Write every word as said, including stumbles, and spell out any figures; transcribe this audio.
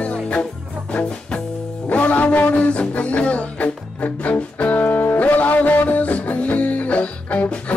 All I want is beer. All I want is beer.